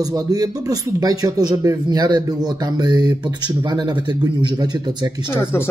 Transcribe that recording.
Rozładuje. Po prostu dbajcie o to, żeby w miarę było tam podtrzymywane, nawet jak go nie używacie, to co jakiś czas. Tak, to.